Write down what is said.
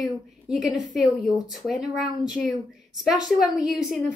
You're going to feel your twin around you, especially when we're using the